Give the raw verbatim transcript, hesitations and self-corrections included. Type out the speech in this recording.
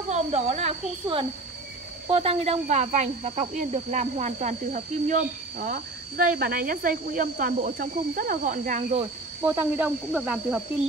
Gồm đó là khung sườn, pô tăng đông và vành và cọc yên được làm hoàn toàn từ hợp kim nhôm. Đó, dây bản này nhá, dây cũng yêm toàn bộ trong khung rất là gọn gàng rồi. Vô tăng ni đông cũng được làm từ hợp kim.